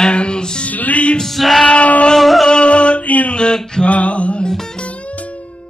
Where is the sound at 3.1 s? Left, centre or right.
Left.